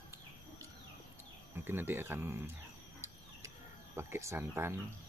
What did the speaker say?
Mungkin nanti akan pakai santan.